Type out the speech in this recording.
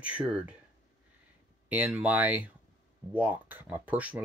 Matured in my walk, my personal